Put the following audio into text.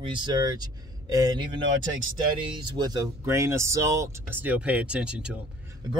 Research. And even though I take studies with a grain of salt, I still pay attention to them.